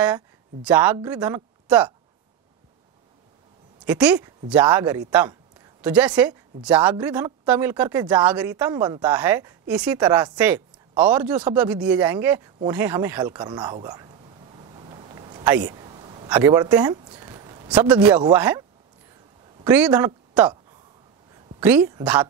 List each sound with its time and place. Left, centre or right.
0.7 s a woman's voice: centre
3.8 s a woman's voice: centre
12.6 s a sound: centre
17.9 s a woman's voice: centre
19.6 s speech: centre
21.6 s speech: centre